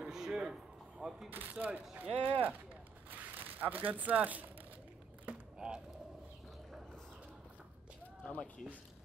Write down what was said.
For sure. I'll keep in touch. Yeah. Have a good sesh. All right. Are my keys?